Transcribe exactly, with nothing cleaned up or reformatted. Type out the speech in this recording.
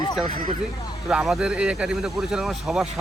দৃষ্টি আকর্ষণ করছি। তবে আমাদের এই একাডেমিতে পরিচালনা সবার।